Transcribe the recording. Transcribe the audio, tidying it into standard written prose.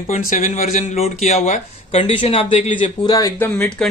9.7 version load किया हुआ है। कंडीशन आप देख लीजिए, पूरा एकदम मिड।